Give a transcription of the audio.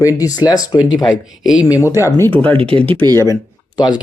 20/25, এই মেমোতে আপনি টোটাল ডিটেলটি পেয়ে যাবেন। তো আজকে।